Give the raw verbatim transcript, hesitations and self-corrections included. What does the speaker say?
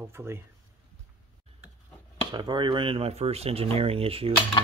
Hopefully. So I've already run into my first engineering issue.